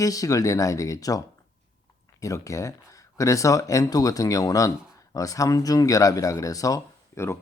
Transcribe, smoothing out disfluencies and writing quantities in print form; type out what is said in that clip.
개씩을 내놔야 되겠죠. 이렇게. 그래서 N2 같은 경우는 삼중결합이라 그래서 이렇게.